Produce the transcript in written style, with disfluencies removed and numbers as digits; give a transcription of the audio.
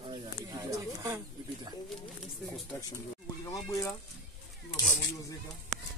Ipita construction. Tikamabwera timabwera monyozeka.